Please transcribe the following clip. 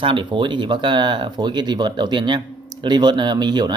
Sao để phối thì bác phối cái reverb đầu tiên nhé. Reverb là mình hiểu nó.